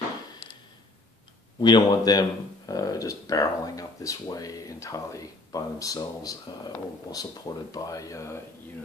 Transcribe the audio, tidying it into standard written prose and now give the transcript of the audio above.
We don't want them just barreling up this way entirely by themselves or supported by units.